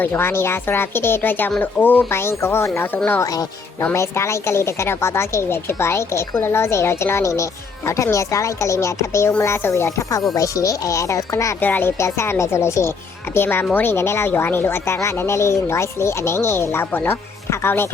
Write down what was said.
ရွာနေတာဆိုတာဖြစ်တဲ့အတွက်ကြောင့်မလို့ oh my God နောက်ဆုံးတော့normal starlight ကလေးတကတော့ပေါ်သွားခဲ့ပြီဖြစ်ပါတယ်။ကဲအခုလောလောဆယ်တော့ကျွန်တော်အနေနဲ့နောက်ထပ်မြန် starlight ကလေးများထပ်ပေးဦးမလားဆိုပြီးတော့ထပ်ဖောက်ဖို့ပဲရှိတယ်။အဲ့တော့ခုနပြောတာလေးပြန်ဆက်ရမယ်ဆိုလို့ရှိရင်အပြင်မှာမိုးတွေနည်းနည်းလောက်ရွာနေလို့အသံကနည်းနည်းလေး noise လေးအနည်းငယ်လောက်ပေါ့နော်။ထားကောင်းတဲ့။